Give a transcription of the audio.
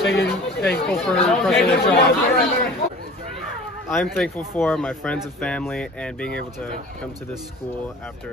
Thankful for President John. I'm thankful for my friends and family and being able to come to this school after.